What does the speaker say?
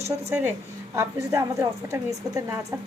হতে চাইলে আপনি যদি আমাদের অফারটা মিস করতে না চান।